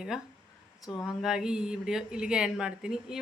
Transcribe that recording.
ಈಗ. ಸೊ ಹಾಗಾಗಿ ಈ ವಿಡಿಯೋ ಇಲ್ಲಿಗೆ ಎಂಡ್ ಮಾಡ್ತೀನಿ. ಈ.